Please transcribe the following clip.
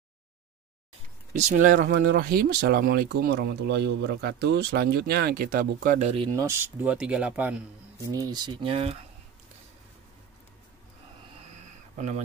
Bismillahirrahmanirrahim. Assalamualaikum warahmatullahi wabarakatuh. Selanjutnya kita buka dari NOS 238. Ini isinya apa namanya?